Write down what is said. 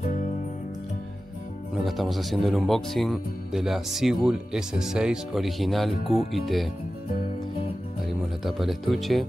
Bueno, acá estamos haciendo el unboxing de la Seagull S6 original QIT. Abrimos la tapa del estuche.